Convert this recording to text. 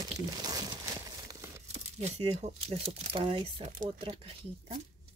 Aquí. Y así dejo desocupada esta otra cajita.